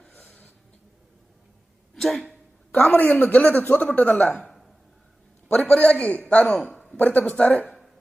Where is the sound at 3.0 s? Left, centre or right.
Left.